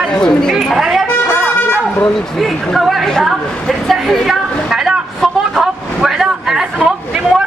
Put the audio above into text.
في هياكلها أو في قواعدها. التحية على صمودهم وعلى عزمهم.